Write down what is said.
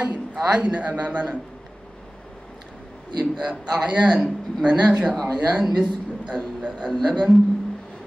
عين أمامنا. يبقى أعيان، منافع أعيان مثل اللبن.